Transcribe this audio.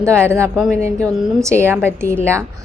അപ്പം പിന്നെ എനിക്കൊന്നും ചെയ്യാൻ പറ്റിയില്ല.